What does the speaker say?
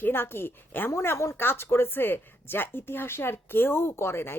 সে নাকি এমন এমন কাজ করেছে যা ইতিহাসে আর কেউ করে নাই।